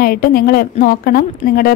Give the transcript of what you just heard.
ആയിട്ട് നിങ്ങൾ നോക്കണം, നിങ്ങളുടെ.